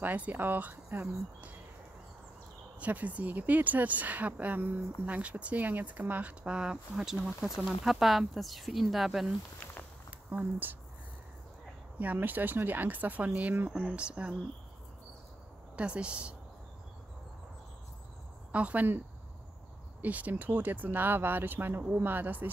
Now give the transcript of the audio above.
Weiß sie auch. Ich habe für sie gebetet, habe einen langen Spaziergang jetzt gemacht, war heute noch mal kurz bei meinem Papa, dass ich für ihn da bin. Und ja, möchte euch nur die Angst davor nehmen und dass ich, auch wenn ich dem Tod jetzt so nahe war durch meine Oma, dass ich